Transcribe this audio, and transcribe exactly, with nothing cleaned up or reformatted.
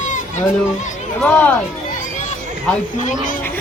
Hello ভাই, ভাই।